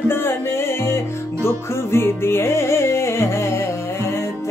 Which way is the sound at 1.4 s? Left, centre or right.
Left.